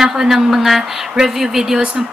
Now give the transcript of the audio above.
Ako ng mga review videos ng